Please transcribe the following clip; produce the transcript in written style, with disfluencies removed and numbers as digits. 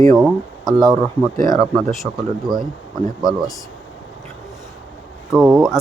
আমিও আল্লাহর রহমতে আর আপনাদের সকলের দোয়ায় অনেক ভালো আছি। তো।